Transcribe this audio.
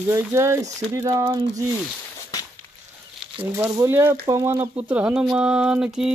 जय जय श्री राम जी। एक बार बोलिए पवन पुत्र हनुमान की।